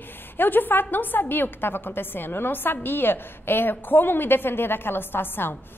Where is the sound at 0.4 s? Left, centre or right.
Left.